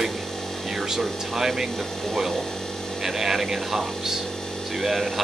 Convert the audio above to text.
You're sort of timing the boil and adding in hops. So you add in